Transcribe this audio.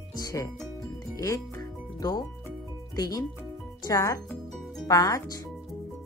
6। 1 2 3 4 5।